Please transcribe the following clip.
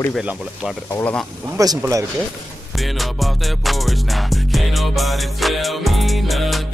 ஓடி போயிடலாம் போல் பார்டர். அவ்வளோதான், ரொம்ப சிம்பிளாக இருக்குது. Been up off that porch now. Can't nobody tell me nothing.